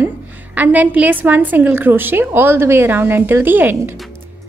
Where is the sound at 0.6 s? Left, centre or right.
Centre.